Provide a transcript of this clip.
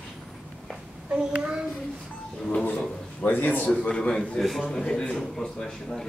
Возиться, что-то. Просто вообще.